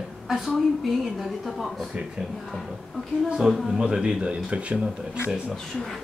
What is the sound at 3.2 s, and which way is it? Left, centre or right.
Speech, centre.